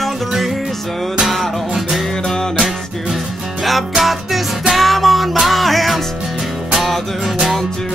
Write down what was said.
The reason I don't need an excuse. I've got this time on my hands. You are the one to.